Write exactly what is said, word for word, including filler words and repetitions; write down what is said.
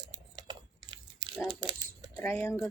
Tapos, triangle.